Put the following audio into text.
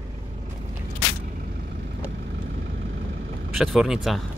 Przetwornica.